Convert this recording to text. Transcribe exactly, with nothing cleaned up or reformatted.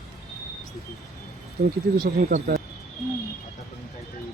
तुम्ही किती दिवसापासून करताय? आतापर्यंत काही काही.